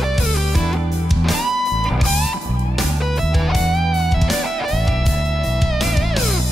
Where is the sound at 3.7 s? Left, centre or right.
Centre.